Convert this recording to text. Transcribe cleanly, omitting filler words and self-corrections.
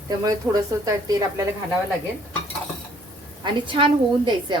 त्यामुळे थोडंसं तेल आपल्याला घालावं लागेल आणि छान होऊन द्यायचं.